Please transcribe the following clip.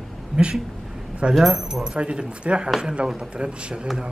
ماشي. فده فايدة المفتاح عشان لو البطاريات مش شغالة.